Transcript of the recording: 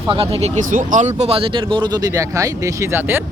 ফাঁকা থেকে কিছু অল্প বাজেটের গরু যদি দেখাই দেশি জাতের।